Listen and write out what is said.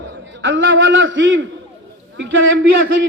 আল্লাহওয়ালা সিম, ইটার এমবি আছে নি?